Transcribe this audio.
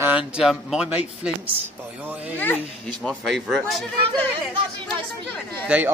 And my mate Flint, oi, oi, he's my favourite. When are they doing it? They